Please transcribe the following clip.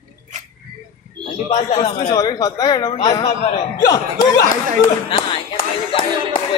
आणि पास झाला. सॉरी, स्वतः खेळला पण. पास पास बरं.